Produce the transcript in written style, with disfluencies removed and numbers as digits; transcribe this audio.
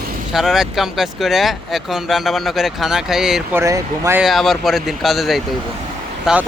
সারা রাত কাম কাজ করে এখন রান্না বান্না করে খানা খাই, এরপরে ঘুমাই, আবার পরের দিন কাজে যাইতে হইব। তাও।